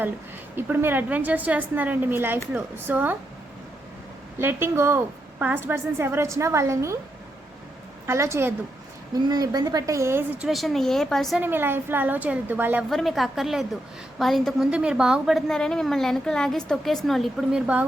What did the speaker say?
ఇప్పుడు మీరు అడ్వెంచర్స్ చేస్తున్నారండి మీ లైఫ్లో. So letting go. Past persons ఎవరు వచ్చినా వాళ్ళని అలో చేయొద్దు. మిమ్మల్ని ఇబ్బంది పెట్టే ఏ సిచ్యువేషన్, ఏ పర్సన్ మీ లైఫ్లో అలో చేయొద్దు. వాళ్ళు ఎవ్వరు మీకు అక్కర్లేదు. వాళ్ళు ఇంతకుముందు మీరు బాగుపడుతున్నారని మిమ్మల్ని వెనక లాగేసి తొక్కేసిన వాళ్ళు ఇప్పుడు మీరు బాగు.